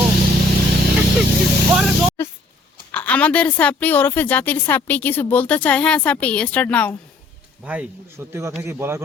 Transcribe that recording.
আমাদের সাপড়ি ওরফে জাতির সাপড়ি কিছু বলতে চায়। হ্যাঁ সাপড়ি, স্টার্ট now. ভাই, সত্যি কথা কি বলার।